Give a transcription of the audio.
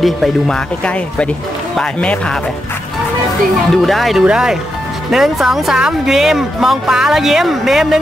ดิไปดูม้าใกล้ๆไปดิไปแม่พาไป ดูได้ดูได้1 2 3ยิ้มมองป๋าแล้วยิ้มเบม1